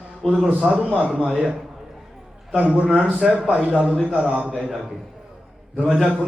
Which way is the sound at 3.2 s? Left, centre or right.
Centre.